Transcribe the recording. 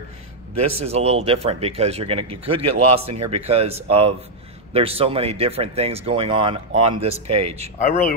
This is a little different because you could get lost in here because of there's so many different things going on on this page. I really